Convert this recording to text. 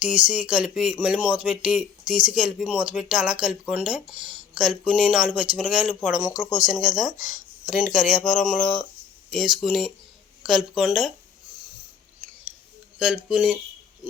తీసి కలిపి మళ్ళీ మూత పెట్టి, తీసి కలిపి మూత పెట్టి అలా కలుపుకోండి. కలుపుకుని 4 పచ్చిమిరకాయలు పొడ ముక్కలు కోసాను కదా, 2 కరివేపాకు రెమ్మలు వేసుకుని కలుపుకోండి. కలుపుకుని.